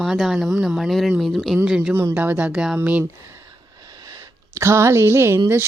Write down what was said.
சமாதானமும் நம் அனைவரின் மீதும் என்றென்றும் உண்டாவதாக. ஆமீன். காலையில்.